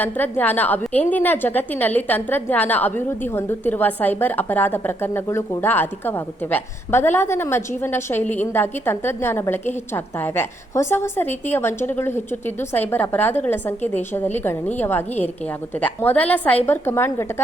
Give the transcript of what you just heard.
ಇಂದಿನ ಜಗತ್ತಿನಲ್ಲಿ ತಂತ್ರಜ್ಞಾನ ಅಭಿವೃದ್ಧಿ ಹೊಂದುತ್ತಿರುವ ಸೈಬರ್ ಅಪರಾಧ ಪ್ರಕರಣಗಳು ಕೂಡ ಅಧಿಕವಾಗುತ್ತಿವೆ. ಬದಲಾದ ನಮ್ಮ ಜೀವನ ಶೈಲಿಯಿಂದಾಗಿ ತಂತ್ರಜ್ಞಾನ ಬಳಕೆ ಹೆಚ್ಚಾಗ್ತಾ ಇವೆ. ಹೊಸ ಹೊಸ ರೀತಿಯ ವಂಚನೆಗಳು ಹೆಚ್ಚುತ್ತಿದ್ದು, ಸೈಬರ್ ಅಪರಾಧಗಳ ಸಂಖ್ಯೆ ದೇಶದಲ್ಲಿ ಗಣನೀಯವಾಗಿ ಏರಿಕೆಯಾಗುತ್ತಿದೆ. ಮೊದಲ ಸೈಬರ್ ಕಮಾಂಡ್ ಘಟಕ.